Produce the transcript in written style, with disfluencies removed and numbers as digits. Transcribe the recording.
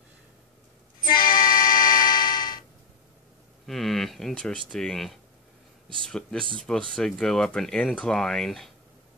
Interesting. This is supposed to go up an incline.